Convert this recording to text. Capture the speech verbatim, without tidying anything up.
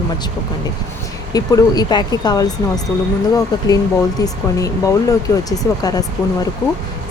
మర్చిపోకండి. ఇప్పుడు ఈ ప్యాక్కి కావాల్సిన వస్తువులు, ముందుగా ఒక క్లీన్ బౌల్ తీసుకొని బౌల్లోకి వచ్చేసి ఒక అర స్పూన్ వరకు.